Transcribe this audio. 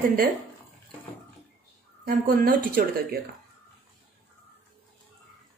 നമുക്കൊന്ന് ഒറ്റിച്ചു കൊടുത്ത് നോക്കി നോക്കാം.